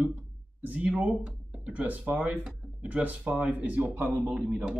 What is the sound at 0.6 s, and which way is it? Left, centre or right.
Speech, centre.